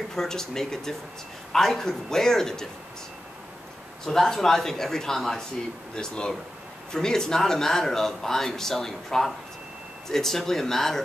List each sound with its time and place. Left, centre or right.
0.1 s speech: centre
4.0 s speech: centre